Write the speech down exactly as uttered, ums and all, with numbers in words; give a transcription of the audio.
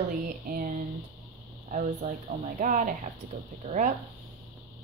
And I was like, oh my God, I have to go pick her up.